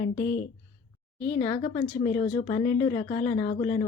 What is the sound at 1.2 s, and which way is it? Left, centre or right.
Speech, centre.